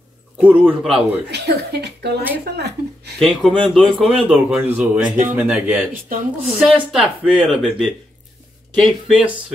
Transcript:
Coruja pra hoje. Que eu lá ia falar. Quem encomendou, encomendou, como diz o Henrique Meneghetti. Estômago ruim. Sexta-feira, bebê. Quem fez,